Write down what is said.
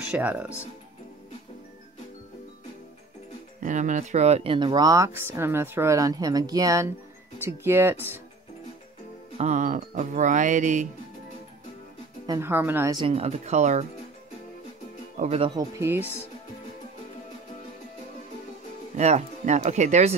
Shadows. And I'm going to throw it in the rocks, and I'm going to throw it on him again to get a variety and harmonizing of the color over the whole piece. Yeah, now, okay, there's a